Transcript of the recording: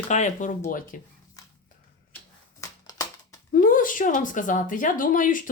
Чекає по роботі. Ну, що вам сказати? Я думаю, що.